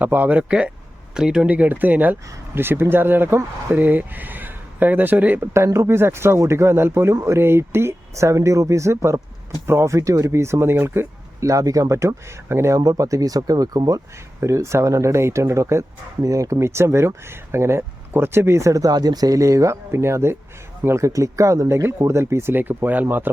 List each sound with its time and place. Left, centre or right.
0.0 s speech: right
1.5 s speech: right
5.4 s speech: right
11.4 s speech: right
14.4 s speech: right